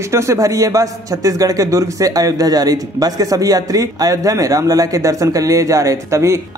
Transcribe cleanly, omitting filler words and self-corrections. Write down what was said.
टूरिस्टों से भरी यह बस छत्तीसगढ़ के दुर्ग से अयोध्या जा रही थी। बस के सभी यात्री अयोध्या में रामलला के दर्शन के लिए जा रहे थे। तभी